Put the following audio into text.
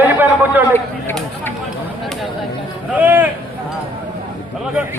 పైన కూర్చోండి.